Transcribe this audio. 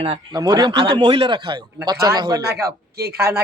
না। না, মরিয়ম ফুল তো মহিলারা খায়, বাচ্চা না হইলে। কে খায় না।